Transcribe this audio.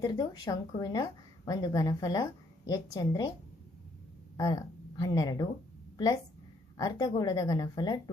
ಇದ್ರದ್ದು ಶಂಕುವಿನ ಒಂದು ಘನಫಲ ಎಚ್ ಅಂದರೆ 12 ಪ್ಲಸ್ ಅರ್ಧಗೋಳದ ಘನಫಲ.